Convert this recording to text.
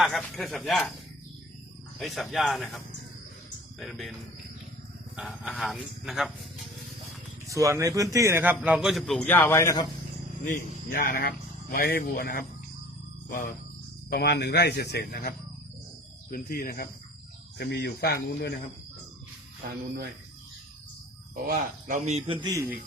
ครับแค่สับหญ้า ไอ้สับหญ้านะครับ ในบริเวณ อาหารนะครับ ส่วนในพื้นที่นะครับ เราก็จะปลูกหญ้าไว้นะครับ นี่หญ้านะครับ ไว้ให้วัวนะครับ ว่าประมาณ1 ไร่เศษๆนะครับ พื้นที่นะครับ จะมีอยู่ฝั่งนู้นด้วยนะครับ ฝั่งนู้นด้วย เพราะว่าเรามีพื้นที่อีก